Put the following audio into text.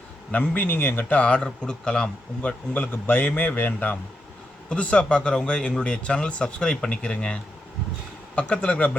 நம்பி நீங்கள் எங்கிட்ட ஆர்டர் கொடுக்கலாம். உங்களுக்கு பயமே வேண்டாம். புதுசாக பார்க்குறவங்க எங்களுடைய சேனல் சப்ஸ்கிரைப் பண்ணிக்கிறேங்க. பக்கத்தில் இருக்கிற.